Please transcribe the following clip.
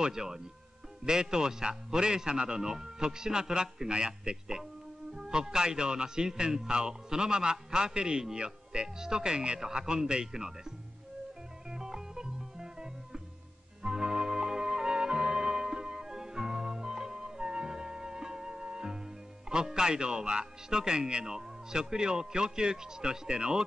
場に冷凍車、保冷車などの特殊なトラックがやってきて、北海道の新鮮さをそのままカーフェリーによって首都圏へと運んでいくのです。北海道は首都圏への食料供給基地としての大